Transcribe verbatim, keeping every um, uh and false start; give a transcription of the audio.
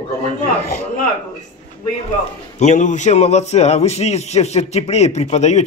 Нагло, наглость. Воевал. Не, ну вы все молодцы, а вы сидите все, все теплее преподаете.